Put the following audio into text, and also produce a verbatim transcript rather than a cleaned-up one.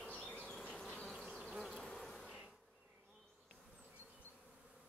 (no speech)